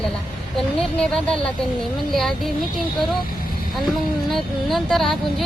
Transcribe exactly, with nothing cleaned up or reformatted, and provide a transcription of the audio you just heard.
पण निर्णय बदलला त्यांनी. म्हणले आधी मिटिंग करू आणि मग न- नंतर आपण.